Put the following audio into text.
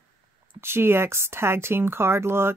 GX tag team card look.